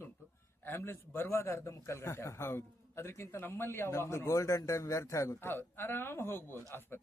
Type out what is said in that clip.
ಉಂಟು, ಆಂಬ್ಯುಲೆನ್ಸ್ ಬರುವಾಗ ಅರ್ಧ ಮುಕ್ಕಾಲು ಗಂಟೆ ಆಗುತ್ತೆ. ಅದಕ್ಕಿಂತ ನಮ್ಮಲ್ಲಿ ಯಾವ ವಾಹನ ಗೋಲ್ಡನ್ ಟೈಮ್ ವ್ಯರ್ಥ ಆಗುತ್ತೆ. ಹೌದು, ಆರಾಮ ಹೋಗ್ಬೋದು ಆಸ್ಪತ್ರೆ.